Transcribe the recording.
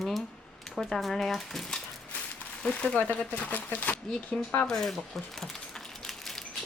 포장을 해왔습니다. 으, 뜨거, 뜨거, 뜨거, 뜨거, 뜨거. 이 김밥을 먹고 싶었어.